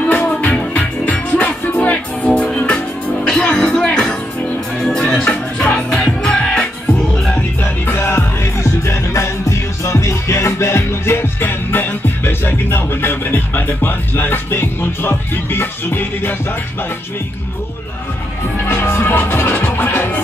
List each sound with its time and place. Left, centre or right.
0.1 s music: left; by 4.1 s centre
5.2 s music: left
7.6 s music: left
8.8 s music: left
18.8 s music: left